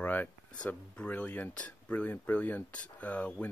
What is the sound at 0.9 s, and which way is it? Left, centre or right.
Speech, centre.